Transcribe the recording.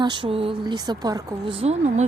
Нашу лісопаркову зону ми.